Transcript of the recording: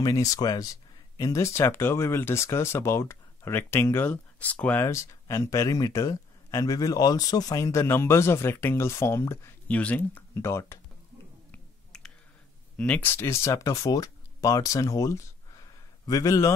Many squares. In this chapter we will discuss about rectangle, squares and perimeter, and we will also find the numbers of rectangle formed using dot. Next is chapter 4, parts and wholes. We will learn